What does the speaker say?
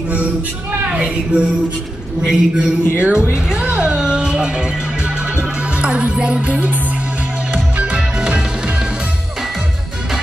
Reboot, reboot. Here we go. Are you ready, Boots?